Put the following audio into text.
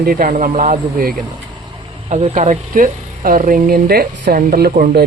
വേണ്ടിയിട്ടാണ് നമ്മൾ അത് ഉപയോഗിക്കുന്നത്. അത് കറക്റ്റ് റിങ്ങിന്റെ സെൻറ്ററിൽ കൊണ്ടുവരിക.